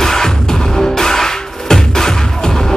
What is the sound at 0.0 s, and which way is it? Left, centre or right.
Music, centre.